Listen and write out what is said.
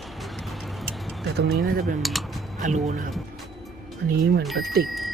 แต่ตรงนี้น่าจะเป็นอลูนะครับ อันนี้เหมือนพลาสติก